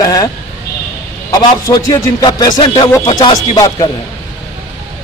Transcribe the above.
हैं। अब आप सोचिए, जिनका पेशेंट है वो 50 की बात कर रहे हैं।